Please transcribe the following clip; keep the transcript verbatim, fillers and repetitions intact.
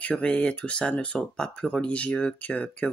Curés et tout ça ne sont pas plus religieux que, que.